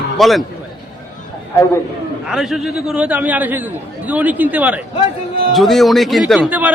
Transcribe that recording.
বলেন। 250 যদি গরু হয় তো আমি 250 দেবো, যদি উনি কিনতে পারে। যদি উনি কিনতে পারে।